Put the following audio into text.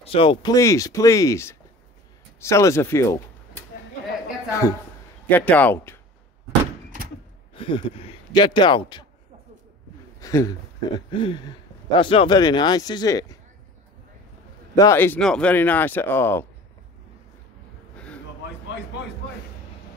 So please, please, sell us a few. Get out. Get out. Get out. That's not very nice, is it? That is not very nice at all. Boys, boys, boys, boys.